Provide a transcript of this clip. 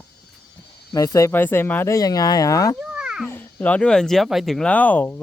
ไหนเซไปเซมาได้ยังไงอ่ะ รอด้วยเจี๊ยบไปถึงแล้ว。